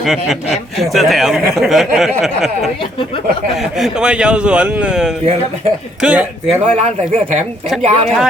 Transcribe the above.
แถม เสื้อแถม ทำไมชาวสวน เสีย คือ เสีย100 ล้านใส่เสื้อแถมยาเนี่ย ใช่